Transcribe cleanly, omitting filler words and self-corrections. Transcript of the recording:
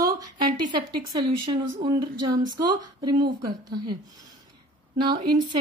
Antiseptic solution उन germs को remove करता है। Now in